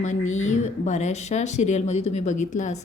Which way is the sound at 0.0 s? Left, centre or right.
Left.